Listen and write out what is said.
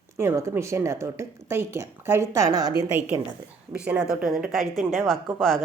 ഇനി നമുക്ക് മിഷീനകത്തോട്ട് തയ്ക്കാം. കഴുത്താണ് ആദ്യം തയ്ക്കേണ്ടത്. മിഷീനകത്തോട്ട് വന്നിട്ട് കഴുത്തിന്റെ വക്ക് ഭാഗം.